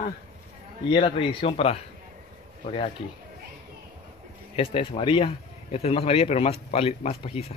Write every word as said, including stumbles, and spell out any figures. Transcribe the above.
Y es la tradición para florear aquí. Esta es amarilla, esta es más amarilla, pero más, más pajiza.